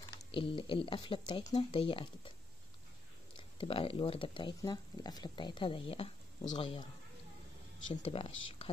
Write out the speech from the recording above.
القفله بتاعتنا ضيقه كده، تبقى الورده بتاعتنا القفله بتاعتها ضيقه وصغيره عشان تبقى أشيك.